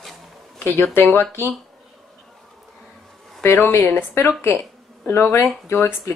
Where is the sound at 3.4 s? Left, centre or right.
Left.